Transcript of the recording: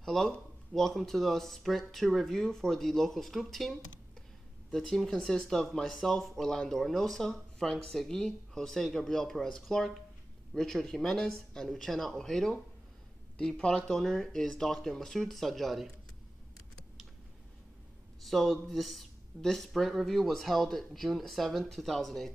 Hello, welcome to the Sprint 2 review for the Local Scoop team. The team consists of myself, Orlando Arnosa, Frank Segui, Jose Gabriel Perez Clark, Richard Jimenez, and Uchenna Ojedo. The product owner is Dr. Masood Sajjadi. So this sprint review was held June 7th, 2018.